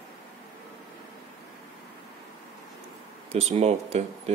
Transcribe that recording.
This mode.